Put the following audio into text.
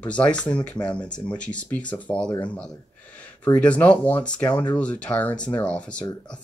Precisely in the commandments in which he speaks of father and mother. For he does not want scoundrels or tyrants in their office or